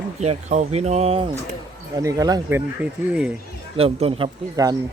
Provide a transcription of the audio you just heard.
แจกเขาพี่น้อง อันนี้กำลังเป็นพิธีเริ่มต้นครับคือการ